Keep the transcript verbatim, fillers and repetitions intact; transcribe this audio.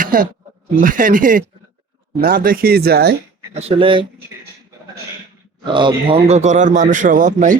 মানে না দেখেই যায়। আসলে ভঙ্গ করার মানুষের অভাব নাই।